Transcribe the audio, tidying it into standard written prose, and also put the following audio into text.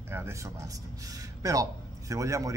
E adesso basta. Però se vogliamo